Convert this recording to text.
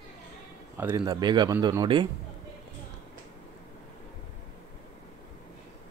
ಆದ್ದರಿಂದ ಬೇಗ ಬಂದು ನೋಡಿ.